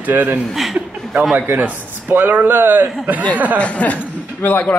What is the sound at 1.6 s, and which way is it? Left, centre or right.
Speech, right.